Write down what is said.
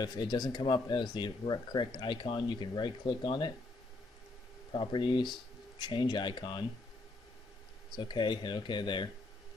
If it doesn't come up as the correct icon, you can right click on it, properties, change icon. It's okay, hit OK there.